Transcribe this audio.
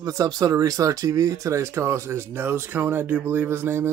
This episode of Reseller TV, today's co-host is Nosecone, I do believe his name